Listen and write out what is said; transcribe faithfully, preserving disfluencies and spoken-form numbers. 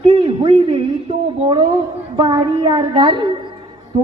কি হইবে এই তো বড় বাড়ি আর গাড়ি?